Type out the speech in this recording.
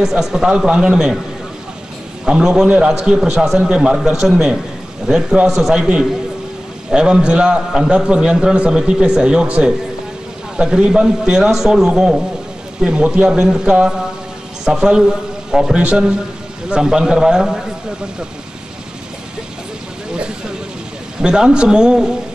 इस अस्पताल प्रांगण में हम लोगों ने राजकीय प्रशासन के मार्गदर्शन में red cross society एवं जिला अंधत्व नियंत्रण समिति के सहयोग से तकरीबन 1300 लोगों के मोतियाबिंद का सफल ऑपरेशन संपन्न करवाया। वेदांत समूह।